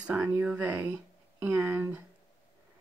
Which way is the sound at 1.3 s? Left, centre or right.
Right.